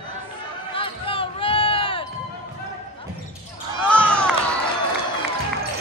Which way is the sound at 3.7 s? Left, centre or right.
Centre.